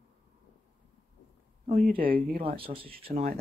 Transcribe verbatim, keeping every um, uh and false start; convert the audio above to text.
Oh, you do. You like sausage tonight.